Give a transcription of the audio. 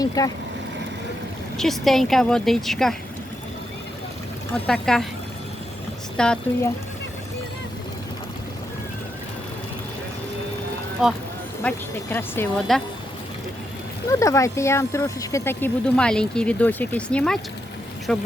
Чистенька водичка. Отака статуя. О, бачите, красиво, да? Ну, давайте я вам трошечки такі буду маленькі відосики знімати, щоб